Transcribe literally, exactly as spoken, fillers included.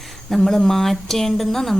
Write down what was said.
നമ്മൾ മാറ്റേണ്ടുന്ന.